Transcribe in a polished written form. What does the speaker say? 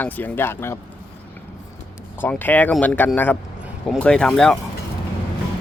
เสียงยากนะครับ ของแท้ก็เหมือนกันนะครับ ผมเคยทำแล้ว